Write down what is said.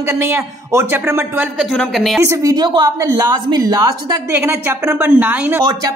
करनी है और चैप्टर नंबर 12 के थ्योरम करने हैं। इस वीडियो को आपने लाजमी लास्ट तक देखना है। चैप्टर नंबर 9 और चैप्टर